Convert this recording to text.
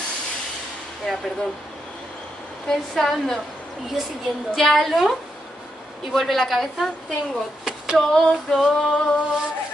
Espera, perdón. Pensando. Y yo siguiendo. Yalo. Y vuelve la cabeza. Tengo todo.